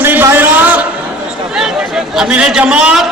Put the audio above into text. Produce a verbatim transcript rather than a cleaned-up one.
ভাইরা, আমিরে জামাত।